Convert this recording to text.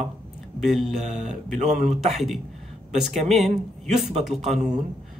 بالأمم المتحدة. بس كمان يثبت القانون.